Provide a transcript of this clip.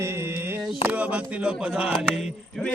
शिवभक्ती लोप झाली.